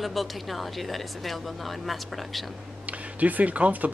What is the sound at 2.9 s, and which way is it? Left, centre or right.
Speech, right.